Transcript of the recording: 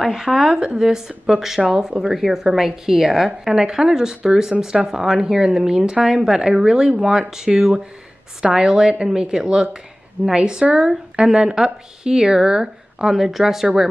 I have this bookshelf over here from IKEA, and I kind of just threw some stuff on here in the meantime, but I really want to style it and make it look nicer. And then up here on the dresser where